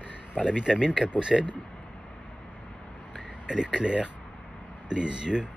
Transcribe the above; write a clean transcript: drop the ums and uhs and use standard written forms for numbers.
Par la vitamine qu'elle possède, elle éclaire les yeux.